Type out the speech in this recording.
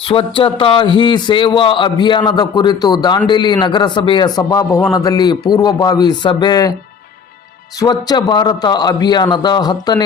ಸ್ವಚ್ಛತಾ ಹಿ ಸೇವಾ ಅಭಿಯಾನದ ಕುರಿತು ದಾಂಡೇಲಿ ನಗರಸಭೆಯ ಸಭಾಭವನದಲ್ಲಿ ಪೂರ್ವಭಾವಿ ಸಭೆ. ಸ್ವಚ್ಛ ಭಾರತ ಅಭಿಯಾನದ 10ನೇ.